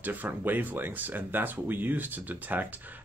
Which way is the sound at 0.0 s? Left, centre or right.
Right.